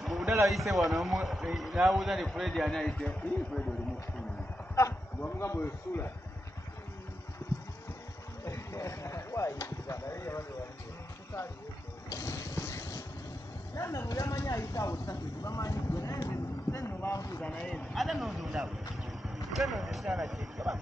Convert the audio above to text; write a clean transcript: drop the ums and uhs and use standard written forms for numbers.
Budala ayise wano n'abuuza nti Fred ani ayise? Ii, Fred oli mufu nnyo. Bw'amugamba oyo Sula. Nange buli amanyi ayitawo Satu bamanyi gwe, naye nze nno bambuuza, naye nze ate nonzondawo nze nno nze saala kye.